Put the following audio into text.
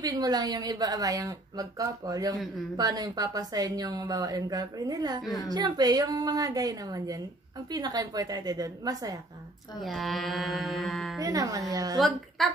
Isipin mo lang yung iba, ama, yung mag-couple, yung paano yung papasayin yung bawa yung girlfriend nila. Siyempre, yung mga guy naman dyan, ang pinaka-importante doon, masaya ka. Yeah. Yun naman yun. Wag,